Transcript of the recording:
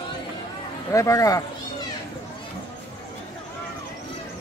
Trae para acá.